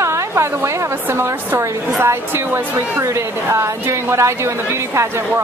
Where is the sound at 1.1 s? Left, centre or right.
Right.